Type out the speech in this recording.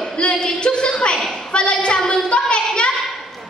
Lời kính chúc sức khỏe và lời chào mừng tốt đẹp nhất.